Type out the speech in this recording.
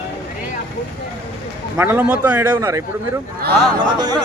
మండలం మొత్తం ఏడే ఉన్నారు ఇప్పుడు మీరు?